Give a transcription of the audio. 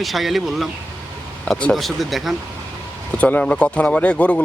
সাইয়ালি বললাম। আচ্ছা, দর্শকদের দেখান। তো চলেন আমরা কথা না বাড়িয়ে গরুগুলো।